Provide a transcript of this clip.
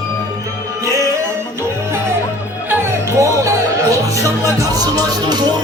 Yeah. Doğuştanla karşılaştım.